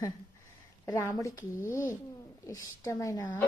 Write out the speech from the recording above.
రాముడికి ఇష్టమైన.